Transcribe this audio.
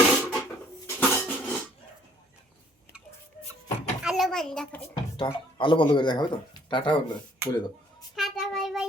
আলো বন্ধ করে। আলো বন্ধ করে দেখাবে তো? টাটা বলে দাও। Tata, bye bye.